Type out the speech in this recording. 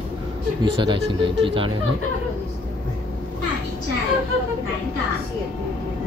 绿色带行人机闸联合。下一站，南港。